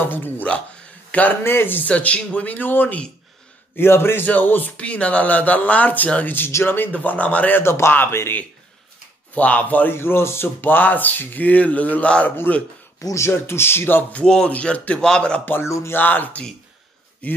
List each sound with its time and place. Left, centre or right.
0.0 s speech: left
1.9 s speech: left
4.3 s speech: left
6.5 s speech: left
7.6 s speech: left
9.3 s speech: left
9.9 s speech: left
13.2 s speech: left
14.2 s a man's voice: centre
15.6 s speech: left
16.0 s speech: left